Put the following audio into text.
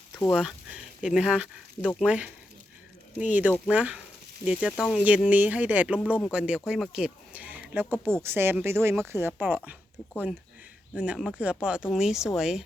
ถั่วเห็นไหมคะ ดกไหม นี่ดกนะ เดี๋ยวจะต้องเย็นนี้ให้แดดร่มๆก่อนเดี๋ยวค่อยมาเก็บ แล้วก็ปลูกแซมไปด้วยมะเขือเปราะทุกคน นู่นนะมะเขือเปราะตรงนี้สวย